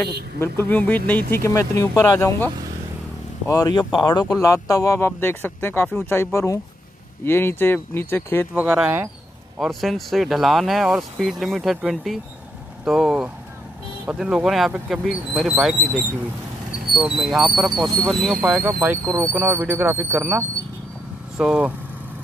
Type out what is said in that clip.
बिल्कुल भी उम्मीद नहीं थी कि मैं इतनी ऊपर आ जाऊंगा। और ये पहाड़ों को लादता हुआ अब आप देख सकते हैं काफ़ी ऊंचाई पर हूँ। ये नीचे नीचे खेत वगैरह हैं और सिंस से ढलान है और स्पीड लिमिट है 20, तो पता नहीं लोगों ने यहाँ पे कभी मेरी बाइक नहीं देखी हुई, तो मैं यहाँ पर पॉसिबल नहीं हो पाएगा बाइक को रोकना और वीडियोग्राफी करना। सो।